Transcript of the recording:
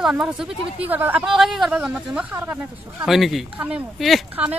জন্ম হৈছো পৃথিৱীত কি কৰবা? আপোনালোকে কি কৰবা জন্ম? মই খাৰ কাৰণে থৈছো। হয় নেকি? খামে মই। খামে।